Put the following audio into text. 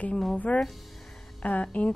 Game over. In